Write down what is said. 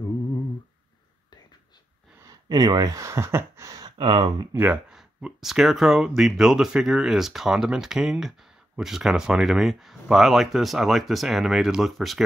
Ooh, dangerous. Anyway, yeah. Scarecrow, the Build-A-Figure is Condiment King, which is kind of funny to me. But I like this. I like this animated look for Scarecrow.